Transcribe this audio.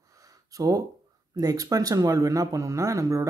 so இந்த எக்ஸ்பென்ஷன் valve என்ன பண்ணும்னா நம்மளோட